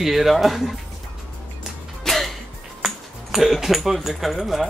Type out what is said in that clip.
Era. Te poi beccavi a me.